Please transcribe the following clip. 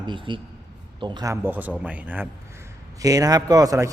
บีควิก ตรงข้ามบขสใหม่นะครับโอเคนะครับก็สำหรับ